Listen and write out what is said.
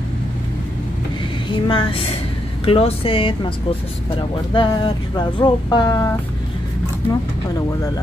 Y más closet, más cosas para guardar la ropa, ¿no? Para guardar la